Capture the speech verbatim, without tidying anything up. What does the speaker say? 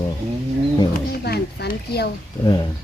โอ้ ที่บ้านฝันเกี่ยว เออ